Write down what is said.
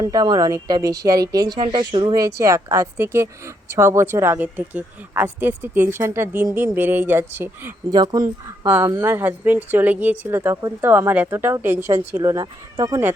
আমার অনেকটা বেশি। আর এই টেনশানটা শুরু হয়েছে আজ থেকে 6 বছর আগের থেকে। আস্তে আস্তে টেনশানটা দিন দিন বেড়েই যাচ্ছে। যখন আমার হাজব্যান্ড চলে গিয়েছিলো তখন তো আমার এতটাও টেনশান ছিল না, তখন।